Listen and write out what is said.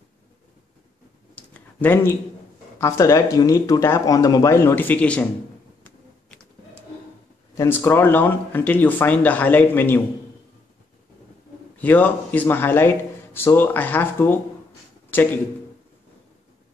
Then after that you need to tap on the mobile notification. Then scroll down until you find the highlight menu. Here is my highlight, so I have to check it.